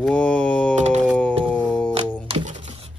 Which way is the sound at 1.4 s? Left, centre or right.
Centre.